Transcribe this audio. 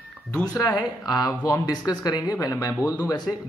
दूसरा है वो हम डिस्कस करेंगे, पहले मैं बोल दूं वैसे।